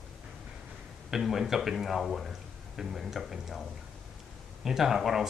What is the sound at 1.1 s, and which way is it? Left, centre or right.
Speech, centre.